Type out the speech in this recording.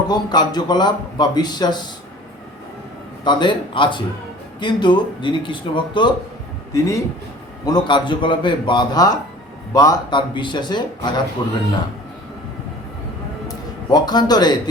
রকম কার্যকলাপ বা বিশ্বাস তাদের আছে, কিন্তু যিনি কৃষ্ণভক্ত তিনি কোনো কার্যকলাপে বাধা বা তার বিশ্বাসে আঘাত করবেন না। পক্ষান্তরে।